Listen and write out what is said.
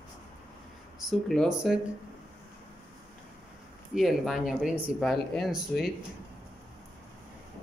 Su closet y el baño principal en suite.